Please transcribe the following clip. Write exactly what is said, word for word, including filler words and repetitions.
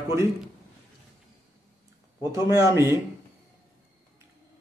করি। প্রথমে আমি।